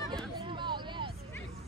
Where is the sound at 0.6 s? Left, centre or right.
Centre.